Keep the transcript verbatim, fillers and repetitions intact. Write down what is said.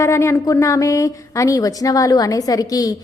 అని అనుకున్నామే అని వచ్చిన వాళ్ళు అనేసరికి.